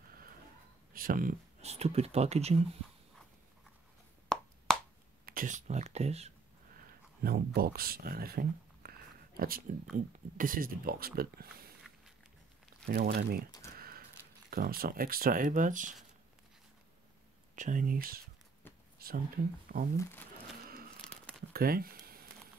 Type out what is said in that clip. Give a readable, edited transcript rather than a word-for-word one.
Some stupid packaging, just like this. No box or anything. This is the box, but you know what I mean. Got some extra earbuds, Chinese something on them. Okay.